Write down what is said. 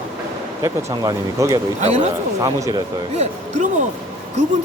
대표 참관인이 거기에도 있다고요. 당연하죠. 사무실에서. 예, 그러면 그분.